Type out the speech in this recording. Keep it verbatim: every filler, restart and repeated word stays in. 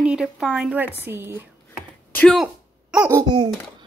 Need to find, let's see, two. Oh.